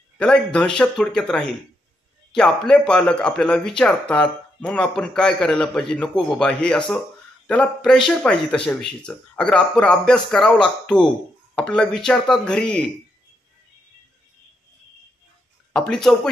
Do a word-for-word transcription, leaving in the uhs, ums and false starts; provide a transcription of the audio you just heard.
त्याला एक दहशत थोडक्यात राहील की आपले पालक आपल्याला विचारतात म्हणून आपण काय करायला पाहिजे, नको बाबा हे असं त्याला प्रेशर पाहिजे तशाविषयीचं. अगर आपण अभ्यास करावा लागतो, आपल्याला विचारतात घरी, आपली चौकशी.